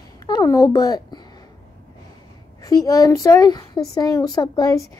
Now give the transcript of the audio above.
I don't know, but I'm sorry for saying what's up, guys.